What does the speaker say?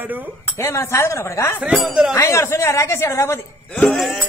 ఏ మన సాధకుడు ఒకడుగా శ్రీమంతురాలు. ఆయన గారు సూర్య రాకేష్ గారు రఘుపతి.